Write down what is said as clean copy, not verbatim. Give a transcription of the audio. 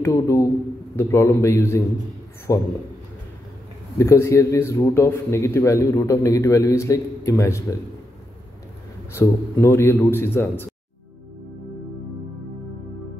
To do the problem by using formula, because here it is root of negative value, root of negative value is like imaginary. So no real roots is the answer.